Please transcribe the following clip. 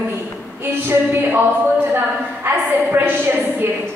It should be offered to them as a precious gift.